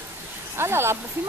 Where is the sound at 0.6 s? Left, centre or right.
Right.